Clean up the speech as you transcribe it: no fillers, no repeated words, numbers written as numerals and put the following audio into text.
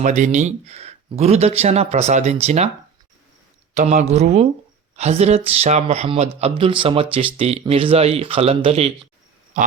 మదిని గురుదక్షిణ ప్రసాదించిన తమ గురువు హజరత్ షా మొహమ్మద్ అబ్దుల్ సమద్ చిష్తి మిర్జాయి ఖలందరి.